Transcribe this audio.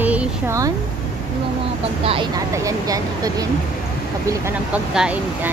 Station. Yung mga pagkain ata yan dyan. Ito din. Pabili ka ng pagkain dyan.